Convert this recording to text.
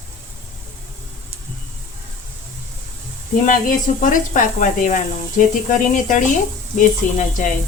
ધીમા ગેસ ઉપર જ પાકવા દેવાનું, જેથી કરીને તળિયે બેસી ન જાય.